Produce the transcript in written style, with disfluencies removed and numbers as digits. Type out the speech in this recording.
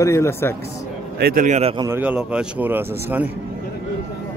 58. Aytilgan raqamlarga aloqaga chiqaverasiz. Qani?